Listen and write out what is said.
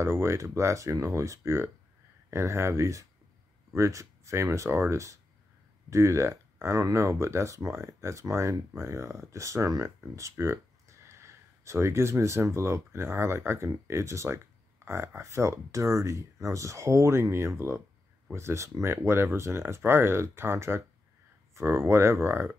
A way to blaspheme the Holy Spirit and have these rich, famous artists do that. I don't know, but that's my discernment and spirit. So he gives me this envelope, and I felt dirty, and I was just holding the envelope with this whatever's in it. It's probably a contract for whatever.